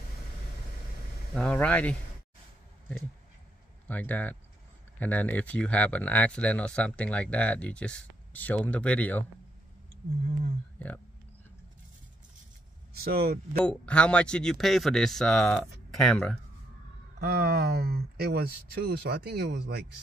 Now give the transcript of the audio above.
Alrighty. Okay. Like that. And then if you have an accident or something like that, you just show them the video. Yep. So how much did you pay for this camera? It was two, so I think it was like.